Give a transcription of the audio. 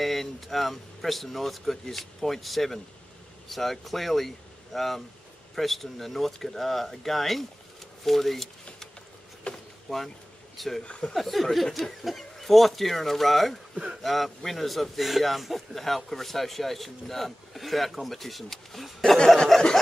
And Preston Northcote is 0.7. So clearly Preston and Northcote are again for the 1, 2, 3, fourth year in a row winners of the Halka Association trout competition.